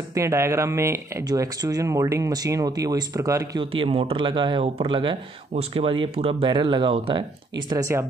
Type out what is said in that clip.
सकते हैं डायग्राम में जो extrusion moulding machine होती है वो इस प्रकार की होती है। मोटर लगा है, ऊपर लगा है, उसके बाद ये पूरा बैरल लगा होता है। इस तरह से आप।